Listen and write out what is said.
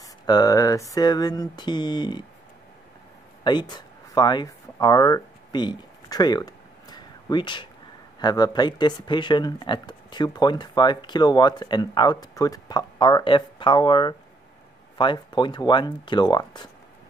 785RB triode, which have a plate dissipation at 2.5 kilowatt and output RF power 5.1 kilowatt.